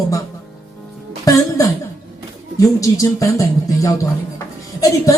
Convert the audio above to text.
မှပန်းတိုင်ယုံကြည်ခြင်းပန်းတိုင်ကိုသင်ရောက်သွားလိမ့်မယ်။အဲ့ဒီပန်း